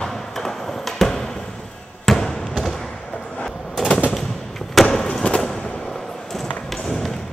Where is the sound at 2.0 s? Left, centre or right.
Centre.